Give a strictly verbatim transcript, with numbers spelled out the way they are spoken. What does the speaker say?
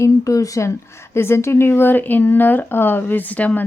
Intuition, listen to your inner wisdom.